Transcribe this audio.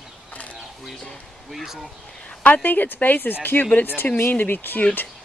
And a weasel. Weasel. I think its face is cute, but it's too mean to be cute.